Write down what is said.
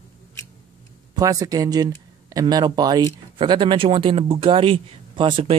Plastic engine and metal body. Forgot to mention one thing, the Bugatti plastic.